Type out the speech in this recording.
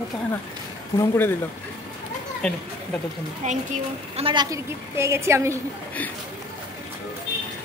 হয় না, প্রণাম করে দিল। এটা তোর জন্য। Thank you. আমার রাখির গিফট পেয়ে গেছি আমি।